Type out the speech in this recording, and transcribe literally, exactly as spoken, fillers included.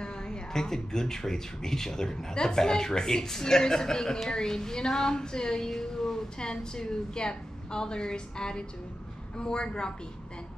Yeah. Take the good traits from each other, not the bad That's like traits. Six years of being married, you know, so you tend to get others' attitude. I'm more grumpy than